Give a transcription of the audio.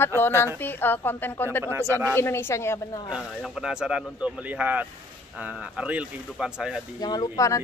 Loh nanti konten-konten untuk yang di Indonesia-nya ya, benar. Yang penasaran untuk melihat real kehidupan saya di Jangan lupa nanti.